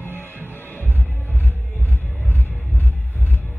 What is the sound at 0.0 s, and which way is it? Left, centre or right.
Music, left.